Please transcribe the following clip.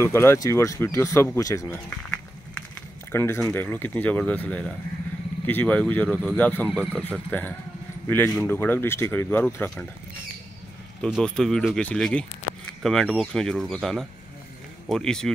Clutch, reverse PTO सब कुछ है इसमें। कंडीशन देख लो कितनी ज़बरदस्त ले रहा है। किसी भाई को ज़रूरत होगी आप संपर्क कर सकते हैं। विलेज बिंडू खड़क, डिस्ट्रिक्ट हरिद्वार, उत्तराखंड। तो दोस्तों वीडियो कैसी लगी कमेंट बॉक्स में ज़रूर बताना, और इस।